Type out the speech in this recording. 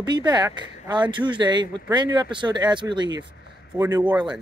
Be back on Tuesday with brand new episode as we leave for New Orleans.